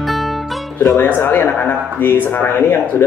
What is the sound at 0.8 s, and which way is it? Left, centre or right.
Music, left.